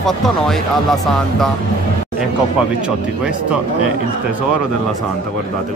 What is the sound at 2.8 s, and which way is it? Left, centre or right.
Speech, centre.